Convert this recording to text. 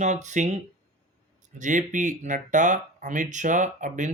Singh, JP Nadda, Amit Shah அப்படின்னு.